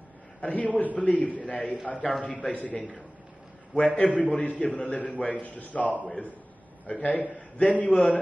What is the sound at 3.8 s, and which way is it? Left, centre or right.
A man's voice, left.